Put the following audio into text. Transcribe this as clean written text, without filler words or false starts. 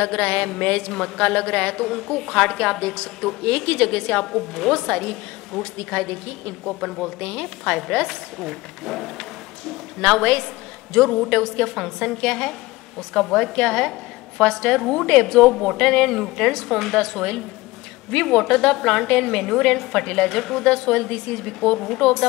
लग रहा है, मेज मक्का लग रहा है, तो उनको उखाड़ के आप देख सकते हो, एक ही जगह से आपको बहुत सारी रूट्स दिखाई देगी। इनको अपन बोलते हैं fibrous root. Now जो रूट है उसके फंक्शन क्या है, उसका वर्क क्या है। फर्स्ट है root absorb water and nutrients from the soil. We water the plant and manure and fertilizer to the soil. This is because root of the